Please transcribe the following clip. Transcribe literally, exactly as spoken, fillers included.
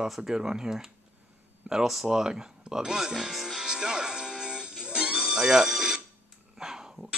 Off a good one here. Metal Slug. Love these games. Start. I got.